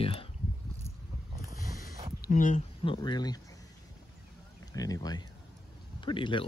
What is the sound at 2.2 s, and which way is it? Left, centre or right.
Speech, left.